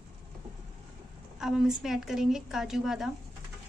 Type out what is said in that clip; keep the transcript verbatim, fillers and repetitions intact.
अब हम इसमें ऐड करेंगे काजू बादाम।